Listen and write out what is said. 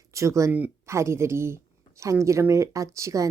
죽은 파리들이 향기름을 악취가